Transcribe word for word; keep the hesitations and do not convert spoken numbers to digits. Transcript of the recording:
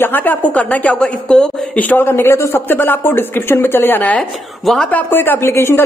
यहाँ पे आपको करना क्या होगा इसको इंस्टॉल करने के लिए, तो सबसे पहले आपको डिस्क्रिप्शन में चले जाना है, वहां पे आपको एक एप्लीकेशन का।